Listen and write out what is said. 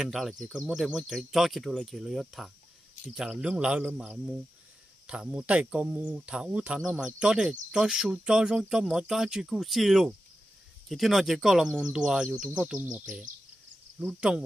Ra là chỉ có mỗi đêm mỗi chạy cho khi tôi là chỉ là thả thì chả là lương lỡ lỡ mà mu thả mu tay có mu thả u thả nó mà cho để cho su cho rau cho mỏ cho chỉ cụ xì luôn chỉ thế nó chỉ có là muốn đùa dù chúng có tụi mùa bé lúc trong.